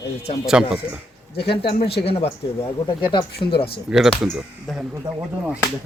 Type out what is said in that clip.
এই যে চামপাতলা আছে। চামপাতলা। যেখানে টানবেন সেখানে বাড়তে হবে। আর গোটা গেট আপ সুন্দর আছে। গেট আপ সুন্দর। দেখেন গোটা ওজনও আছে, দেখেন।